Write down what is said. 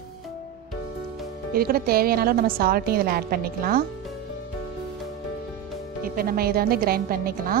இது கூட தேவையான அளவு நம்ம சால்ட்டையும் இதில் ஆட் பண்ணிக்கலாம். இப்போ நம்ம இதை வந்து கிரைண்ட் பண்ணிக்கலாம்.